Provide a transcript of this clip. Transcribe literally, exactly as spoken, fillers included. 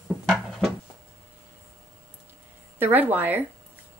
The red wire